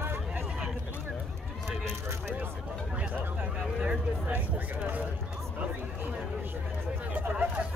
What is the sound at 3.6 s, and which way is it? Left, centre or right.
Speech, centre.